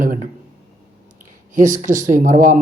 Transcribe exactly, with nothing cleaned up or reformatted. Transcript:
வேண்டும். இயேசு கிறிஸ்துவை மறவாமல்.